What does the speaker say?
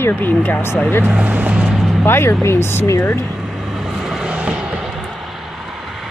You're being gaslighted, why you're being smeared.